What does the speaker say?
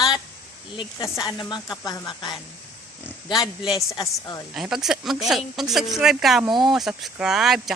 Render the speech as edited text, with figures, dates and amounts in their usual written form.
At ligtas sa anumang kapahamakan. God bless us all. Ay, Thank you. Mag-subscribe ka mo. Subscribe.